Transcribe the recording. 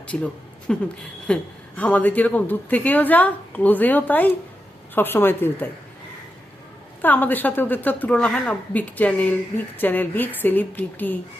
ছিল। আমাদের যেরকম দূর থেকেও যা, ক্লোজেও তাই, সবসময় তেল তাই। তা আমাদের সাথে ওদের তো তুলনা হয় না। Big channel, big channel, big celebrity.